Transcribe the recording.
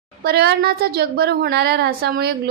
पर्यावरणाचा जगभर होणाऱ्या ऱ्हासामुळे.